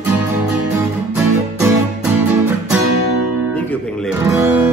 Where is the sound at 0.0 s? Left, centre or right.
Centre.